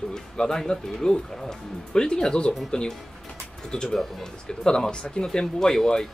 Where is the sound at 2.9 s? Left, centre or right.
Centre.